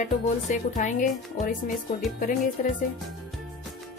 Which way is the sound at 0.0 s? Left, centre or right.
Centre.